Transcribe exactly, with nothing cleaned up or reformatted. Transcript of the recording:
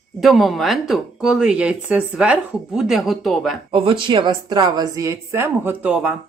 До моменту, коли яйце зверху буде готове. Овочева страва з яйцем готова.